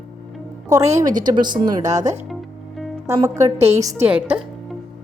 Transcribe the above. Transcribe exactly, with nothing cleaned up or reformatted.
കുറേ വെജിറ്റബിൾസ് ഒന്നും ഇടാതെ നമുക്ക് ടേസ്റ്റി ആയിട്ട്.